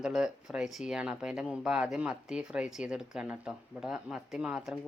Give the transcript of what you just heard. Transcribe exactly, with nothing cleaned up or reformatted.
Fry ചെയ്യാണ്. അപ്പോൾ അതിന്റെ മുമ്പ് ആദ്യം മത്തി ഫ്രൈ ചെയ്തെടുക്കുകയാണ് കേട്ടോ. ഇവിടെ മത്തി മാത്രം.